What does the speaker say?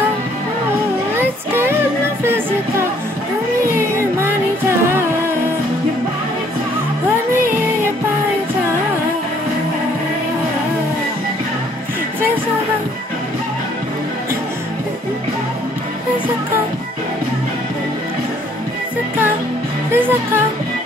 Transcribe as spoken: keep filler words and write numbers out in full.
Let's get no physical. Let me hear your money talk. Let me hear your body talk. Physical, physical, physical, physical.